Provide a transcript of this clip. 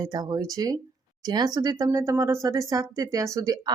રહેતા હોય છે. જ્યાં સુધી તમને તમારો શરીર સાથ દે ત્યાં સુધી.